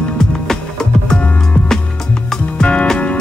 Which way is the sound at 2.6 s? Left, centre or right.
Centre.